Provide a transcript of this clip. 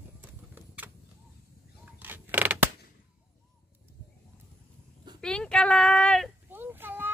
Pink color. Pink color.